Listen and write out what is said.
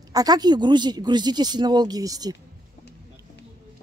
А как ее грузить, если на Волге везти?